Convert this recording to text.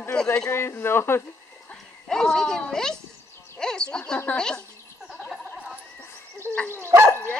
Exactly his nose. Hey, sikke mist. Hey, sikke mist.